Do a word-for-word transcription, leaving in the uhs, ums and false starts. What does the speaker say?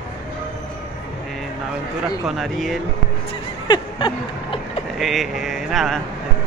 En Aventuras con Ariel. Eh, nada.